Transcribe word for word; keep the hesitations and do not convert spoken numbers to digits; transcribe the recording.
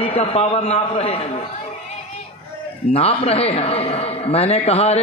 का पावर नाप रहे हैं, नाप रहे हैं। मैंने कहा अरे।